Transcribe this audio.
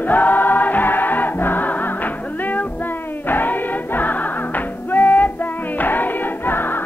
Lord has done. The little thing, great thing.